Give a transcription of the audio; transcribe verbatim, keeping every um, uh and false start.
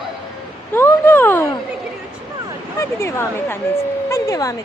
Ne oldu? Hadi devam et anneciğim. Hadi devam et.